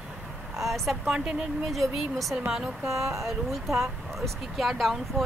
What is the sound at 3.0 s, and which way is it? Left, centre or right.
Speech, right.